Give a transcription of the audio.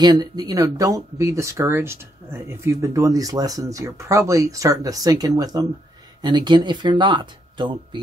Again, you know, don't be discouraged. If you've been doing these lessons, you're probably starting to sink in with them. And again, if you're not, don't be